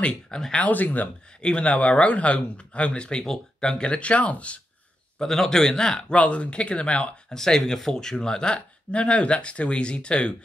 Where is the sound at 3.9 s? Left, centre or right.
Left.